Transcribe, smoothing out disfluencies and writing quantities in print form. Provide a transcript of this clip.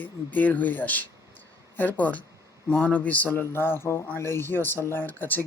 বের হয়ে আসে। এরপর মহানবী সাল্লাল্লাহু আলাইহি ওয়াসাল্লামের কাছে।